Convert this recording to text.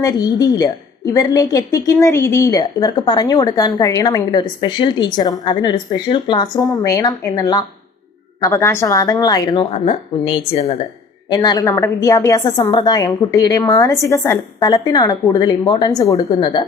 രീതിയിൽ, ഇവരിലേക്ക് എത്തിക്കുന്ന രീതിയിൽ ഇവർക്ക് പറഞ്ഞു കൊടുക്കാൻ കഴിയണമെങ്കിൽ ഒരു സ്പെഷ്യൽ ടീച്ചറും അതിനൊരു സ്പെഷ്യൽ ക്ലാസ് റൂമും വേണം എന്നുള്ള അവകാശവാദങ്ങളായിരുന്നു അന്ന് ഉന്നയിച്ചിരുന്നത്. എന്നാലും നമ്മുടെ വിദ്യാഭ്യാസ സമ്പ്രദായം കുട്ടിയുടെ മാനസിക തലത്തിനാണ് കൂടുതൽ ഇമ്പോർട്ടൻസ് കൊടുക്കുന്നത്.